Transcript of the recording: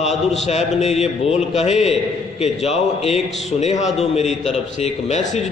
बहादुर साहब ने ये बोल कहे कि जाओ एक सुनेहा दो मेरी तरफ से, एक मैसेज।